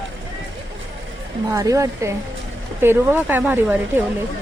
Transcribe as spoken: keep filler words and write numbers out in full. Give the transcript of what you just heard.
भारी वाटते. पेरू बघा काय भारी भारी ठेवले.